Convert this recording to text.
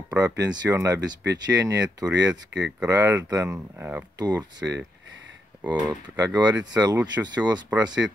Про пенсионное обеспечение турецких граждан в Турции. Вот. Как говорится, лучше всего спросить.